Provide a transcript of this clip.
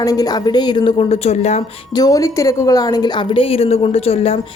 ആണെങ്കിൽ അവിടെ ഇരുന്നു കൊണ്ട് ചൊല്ലാം. ജോലി തിരക്കുകളാണെങ്കിൽ അവിടെ ഇരുന്നു കൊണ്ട് ചൊല്ലാം.